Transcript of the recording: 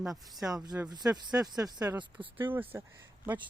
Вона вся вже все розпустилося. Бачите,